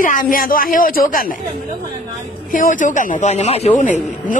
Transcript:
ဒါမြန်သွားဟင်းကိုချိုးကတ်မယ်ဟင်းကိုချိုးကတ်မယ်သွားညီမချိုးနေပြီ။